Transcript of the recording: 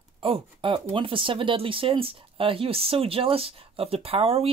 Oh, one of the seven deadly sins. He was so jealous of the power we